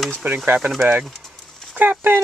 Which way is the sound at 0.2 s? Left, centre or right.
Right.